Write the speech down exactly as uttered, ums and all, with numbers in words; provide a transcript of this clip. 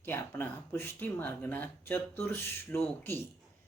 કે આપણા પુષ્ટિ માર્ગના ચતુર્શ્લોકી.